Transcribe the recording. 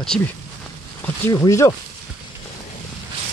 겉집이 보이죠?